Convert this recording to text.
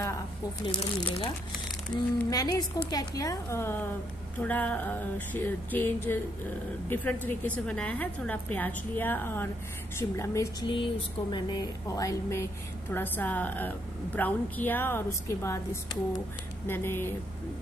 आपको फ्लेवर मिलेगा। मैंने इसको क्या किया, थोड़ा चेंज डिफरेंट तरीके से बनाया है। थोड़ा प्याज लिया और शिमला मिर्च ली, उसको मैंने ऑयल में थोड़ा सा ब्राउन किया और उसके बाद इसको मैंने